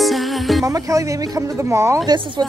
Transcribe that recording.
Mama Kelly made me come to the mall. This is what's